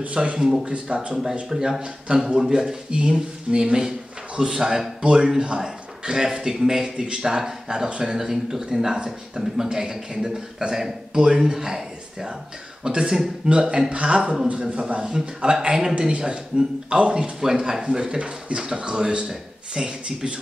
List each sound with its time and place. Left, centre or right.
0.0 s speech: right
1.5 s a man's voice: centre
5.0 s a man's voice: right
15.1 s a man's voice: centre